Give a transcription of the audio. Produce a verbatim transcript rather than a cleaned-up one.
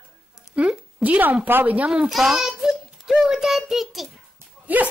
Mm? Gira un po', vediamo un po'. Io.